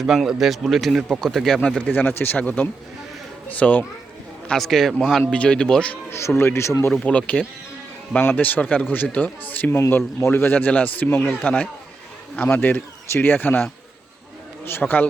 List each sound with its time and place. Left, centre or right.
0.0 s a man's voice: centre
1.6 s speech: centre
1.9 s a man's voice: left
4.4 s a man's voice: centre
6.1 s speech: left
6.9 s a man's voice: centre
12.4 s a man's voice: left